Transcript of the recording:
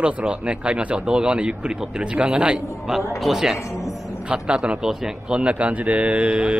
そろそろね、帰りましょう。動画をね、ゆっくり撮ってる時間がない。まあ、甲子園。勝った後の甲子園、こんな感じで。